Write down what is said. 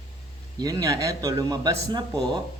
Yun nga, eto, lumabas na po.